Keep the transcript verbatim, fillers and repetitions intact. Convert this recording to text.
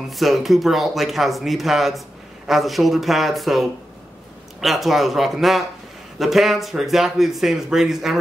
So Cooper like has knee pads as a shoulder pad, so that's why I was rocking that. The pants are exactly the same as Brady's.